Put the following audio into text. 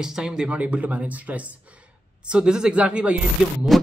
Time they're not able to manage stress. So this is exactly why you need to give more